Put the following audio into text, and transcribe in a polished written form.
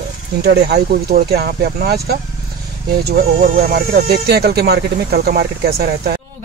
Intraday high को भी तोड़ के यहाँ पे अपना आज का ये जो है ओवर हुआ है मार्केट। अब देखते हैं कल के मार्केट में कल का मार्केट कैसा रहता है।